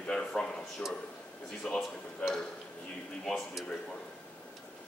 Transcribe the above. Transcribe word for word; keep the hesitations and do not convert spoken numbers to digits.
Better from it, I'm sure of it, because he's the ultimate competitor. He, he wants to be a great quarterback.